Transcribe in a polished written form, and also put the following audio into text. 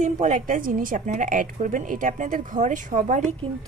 Simple একটা জিনিস আপনারা অ্যাড করবেন, এটা আপনাদের ঘরে সবারই কিন্তু।